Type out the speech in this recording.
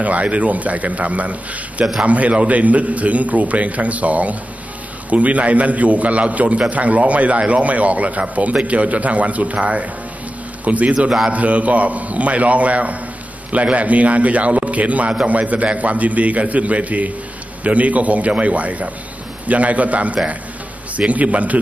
ทั้งหลายได้ร่วมใจกันทำนั้น จะทำให้เราได้นึกถึงครูเพลงทั้งสอง คุณวินัยนั้นอยู่กับเราจนกระทั่งร้องไม่ได้ร้องไม่ออกแล้วครับผมได้เจอจนทั้งวันสุดท้าย คุณศรีสุดาเธอก็ไม่ร้องแล้ว แรกๆมีงานก็ยังเอารถเข็นมาต้องไปแสดงความยินดีกันขึ้นเวที เดี๋ยวนี้ก็คงจะไม่ไหวครับ ยังไงก็ตามแต่เสียงที่บันทึก